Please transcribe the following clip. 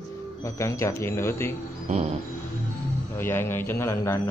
Và cắn chặt vậy nửa tiếng. Ừ. Rồi vài ngày cho nó lành lành.